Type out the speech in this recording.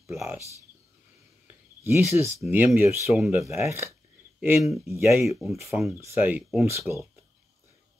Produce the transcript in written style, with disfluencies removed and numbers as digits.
Plaas. Jesus neem jou sonde weg en jy ontvang sy onskuld.